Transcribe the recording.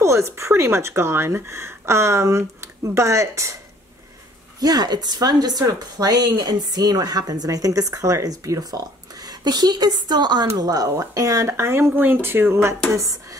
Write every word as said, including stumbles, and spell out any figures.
Is pretty much gone, um, but yeah, it's fun just sort of playing and seeing what happens, and I think this color is beautiful. The heat is still on low, and I am going to let this